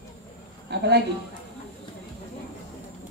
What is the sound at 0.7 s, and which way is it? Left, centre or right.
Speech, right.